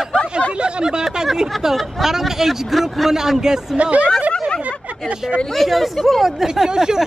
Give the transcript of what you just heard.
Si Angela ang bata dito. Parang ka-age group mo na ang guest mo. Elderly. It shows good. It shows your